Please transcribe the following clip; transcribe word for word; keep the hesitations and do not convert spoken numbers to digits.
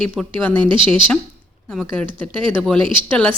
പൊട്ടി വന്നതിന്റെ ശേഷം നമുക്ക് എടുത്തിട്ട് ഇതുപോലെ ഇഷ്ടമുള്ള.